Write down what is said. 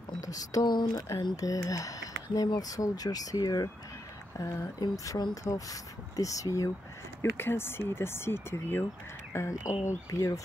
On the stone and the name of soldiers here. In front of this view you can see the city view and all beautiful.